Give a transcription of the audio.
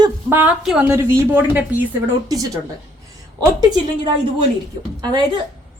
ബാക്കി വന്നൊരു വി ബോർഡിന്റെ പീസ് ഇവിടെ ഒട്ടിച്ചിട്ടുണ്ട്. ഒട്ടിച്ചില്ലെങ്കിൽ ഇതാ ഇതുപോലെ ഇരിക്കും. അതായത്